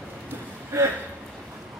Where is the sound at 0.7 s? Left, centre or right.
Right.